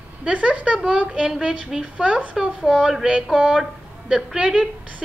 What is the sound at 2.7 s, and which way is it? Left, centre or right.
A woman's voice, centre.